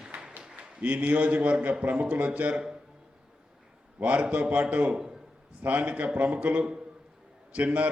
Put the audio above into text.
ఈ నియోజకవర్గ ప్రముఖులు వచ్చారు. వారితో పాటు స్థానిక ప్రముఖులు చిన్న.